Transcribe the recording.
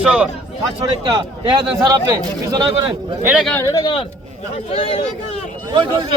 700 টাকা দেন স্যার, আপনি কিছু না করেন। এটা কার? এটা কার?